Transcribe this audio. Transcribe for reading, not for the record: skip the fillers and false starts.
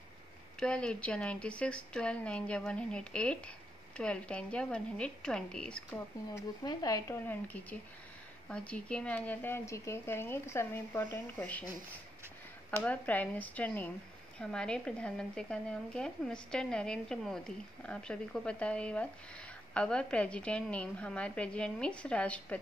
12 8 जा 96, 12 9 जा 108, 12 10 जा 120। इसको अपनी नोटबुक में राइट और लर्न कीजिए। और जीके में आ जाता है, जीके करेंगे some important questions. Our prime minister name, हमारे प्रधानमंत्री का नाम क्या है? मिस्टर नरेंद्र मोदी, आप सभी को पता है ये बात। Our president name, हमारे प्रेसिडेंट मीन्स राष्ट्रपति।